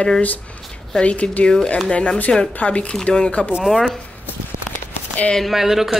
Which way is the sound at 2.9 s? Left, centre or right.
Left.